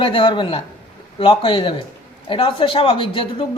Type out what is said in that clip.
পারবেন না, লক হয়ে যাবে। এটা হচ্ছে স্বাভাবিক, যতটুকু।